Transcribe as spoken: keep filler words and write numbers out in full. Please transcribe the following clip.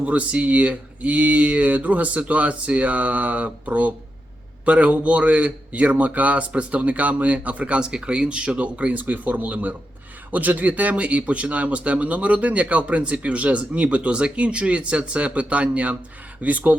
В Росії. І друга ситуація про переговори Єрмака з представниками африканських країн щодо української формули миру. Отже, дві теми, і починаємо з теми номер один, яка, в принципі, вже нібито закінчується. Це питання військового.